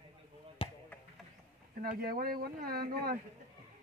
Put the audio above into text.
Khi nào về qua đây quánh con ơi.